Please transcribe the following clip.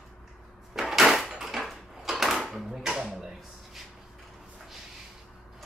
Let me get on my legs.